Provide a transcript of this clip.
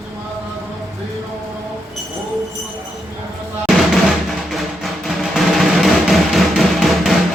মাতা গুরুভ্যে নমো নমঃ। ওম।